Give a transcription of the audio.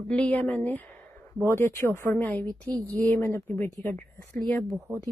लिया मैंने, बहुत ही अच्छी ऑफर में आई हुई थी। ये मैंने अपनी बेटी का ड्रेस लिया है, बहुत ही।